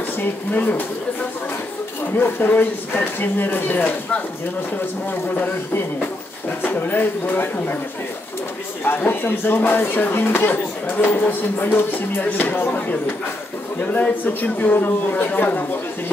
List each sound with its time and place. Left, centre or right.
0.5 s speech: left
2.1 s speech: left
5.5 s speech: left
8.8 s speech: left